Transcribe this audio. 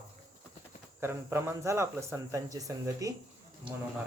कारण प्रमाण झालं आपलं, संतांची संगती मनोमार्ग.